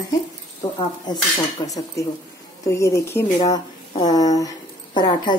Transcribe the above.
है तो आप ऐसे सर्व कर सकते हो। तो ये देखिए मेरा पराठा।